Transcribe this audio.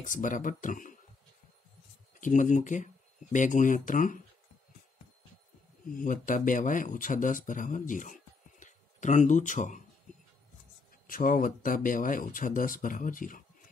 X બરાબર 3. કિંમત મૂકીએ, 2 ગુણ્યા 3 વત્તા 2 વાય ઓછા 10 બરાબર 0. 3 દુ 6, 6 વત્તા 2 વાય ઓછા 10 બરાબર 0.